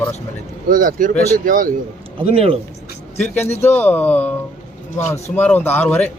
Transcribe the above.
ಭರೋಸೆ ಮೇಲೆ ಐತಿ. ಇವಾಗ ತೀರ್ಕೊಂಡಿದ್ದು ಯಾವಾಗ ಇವರು? ಅದನ್ನ ಹೇಳು. ತೀರ್ಕೊಂಡಿದ್ದು ಸುಮಾರು ಒಂದು 6:30.